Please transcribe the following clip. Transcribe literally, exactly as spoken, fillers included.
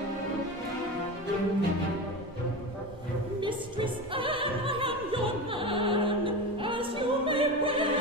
Mistress Anne, I am your man, as you may well.